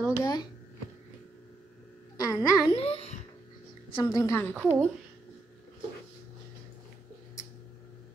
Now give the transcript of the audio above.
Little guy. And then something kind of cool.